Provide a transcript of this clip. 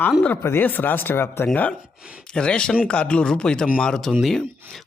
ఆంధ్రప్రదేశ్ రాష్ట్ర వ్యాప్తంగా రేషన్ కార్డులు రూపు అయితే మారుతుంది.